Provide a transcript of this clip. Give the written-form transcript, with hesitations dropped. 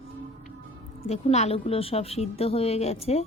দেখুন আলুগুলো সব সিদ্ধ হয়ে গেছে।